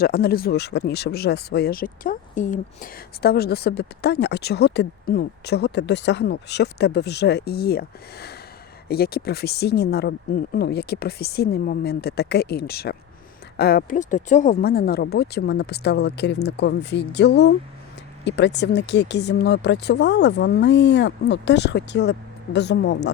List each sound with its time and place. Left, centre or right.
0.0 s speech: left